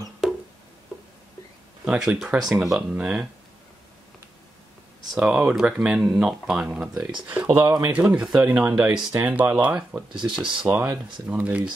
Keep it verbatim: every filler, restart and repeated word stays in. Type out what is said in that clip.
Not actually pressing the button there. So I would recommend not buying one of these. Although, I mean, if you're looking for thirty-nine days standby life, what does this just slide? Is it one of these?